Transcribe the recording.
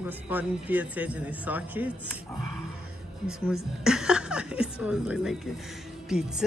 Gospodin pije ceđeni sokić. Mi smo uzeli neke pice.